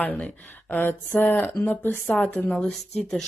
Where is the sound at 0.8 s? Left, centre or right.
Left.